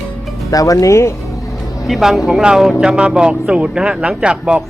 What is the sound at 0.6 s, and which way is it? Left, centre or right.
Speech, left.